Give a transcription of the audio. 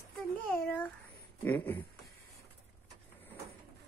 Nero.